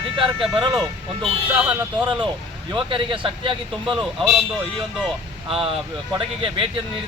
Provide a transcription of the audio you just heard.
ಅಧಿಕಾರಕ್ಕೆ ಬರಲು ಒಂದು ಉತ್ಸಾಹವನ್ನು ತೋರಲು, ಯುವಕರಿಗೆ ಶಕ್ತಿಯಾಗಿ ತುಂಬಲು ಅವರೊಂದು ಈ ಒಂದು ಕೊಡಗಿಗೆ ಭೇಟಿಯನ್ನು ನೀಡಿದ್ದಾರೆ.